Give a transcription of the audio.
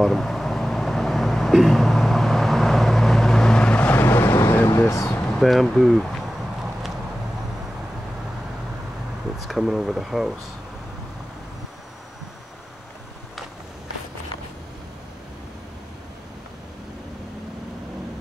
Bottom. And this bamboo that's coming over the house.